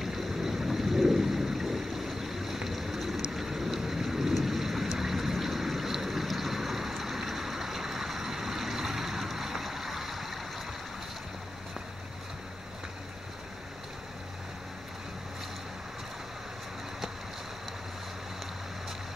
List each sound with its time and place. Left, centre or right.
0.0 s thunder: centre
4.3 s vehicle: centre